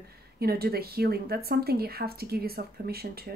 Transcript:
you know, do the healing. That's something you have to give yourself permission to.